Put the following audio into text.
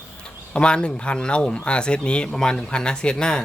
ประมาณ 1,000นะผมเซตนี้ประมาณ 1,000นะเซตหน้า